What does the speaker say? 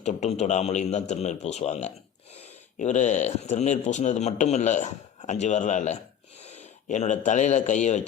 தொட்டும் தொடாமலையும் தான் திருநீர் பூசுவாங்க. இவர் திருநீர் பூசினது மட்டும் இல்லை, 5 விரலால் என்னோடய தலையில் கையை வச்சு.